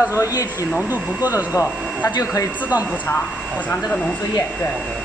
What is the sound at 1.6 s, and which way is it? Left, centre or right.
Speech, left.